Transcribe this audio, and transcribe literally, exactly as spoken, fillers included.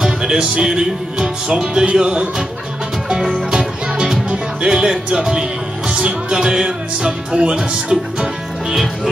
När det ser ut som det gör. Det är lätt att bli sittande ensam på en stol i ett.